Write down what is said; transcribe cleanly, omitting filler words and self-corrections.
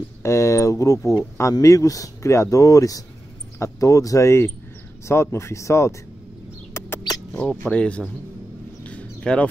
O grupo Amigos Criadores, a todos aí. Solte, meu filho, solte. Ô, presa. Quero.